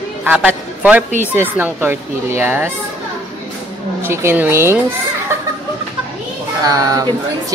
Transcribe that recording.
Apat, 4 pieces ng tortillas, chicken wings,